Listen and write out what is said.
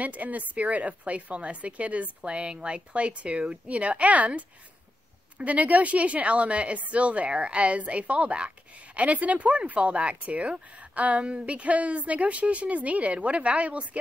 In the spirit of playfulness, the kid is playing, like, play to, you know, and the negotiation element is still there as a fallback. And it's an important fallback too, because negotiation is needed. What a valuable skill.